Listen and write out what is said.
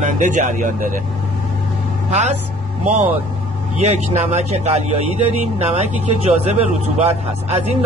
جریان داره. پس ما یک نمک قلیایی داریم، نمکی که جاذب رطوبت هست. از این.